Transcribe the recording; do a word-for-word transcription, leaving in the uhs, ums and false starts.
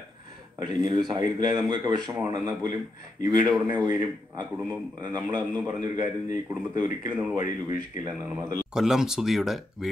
പക്ഷേ ഇങ്ങനൊരു സാഹചര്യത്തിലായി നമുക്കൊക്കെ വിഷമമാണ്. എന്നാൽ പോലും ഈ വീട് ഉടനെ ഉയരും. ആ കുടുംബം, നമ്മളന്ന് പറഞ്ഞൊരു കാര്യം, ഈ കുടുംബത്തെ ഒരിക്കലും നമ്മൾ വഴിയിൽ ഉപേക്ഷിക്കില്ല എന്നാണ്. മാത്രമല്ല, കൊല്ലം സുധിയുടെ.